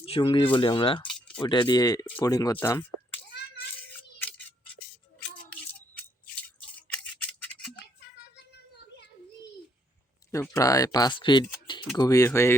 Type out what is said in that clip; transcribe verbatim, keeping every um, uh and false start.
চুঙ্গি বলি আমরা, ওইটা দিয়ে বোর্ডিং করতাম। প্রায় পাঁচ ফিট গভীর হয়ে।